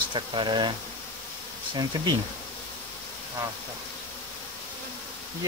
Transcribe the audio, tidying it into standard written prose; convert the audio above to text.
Astea care sunt bine. Așa.